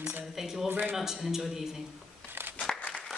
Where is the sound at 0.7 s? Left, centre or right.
Right.